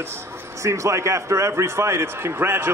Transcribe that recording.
Seems like after every fight, it's congratulations.